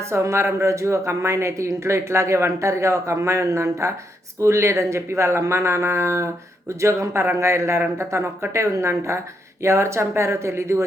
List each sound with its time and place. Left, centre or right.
0.1 s speech: right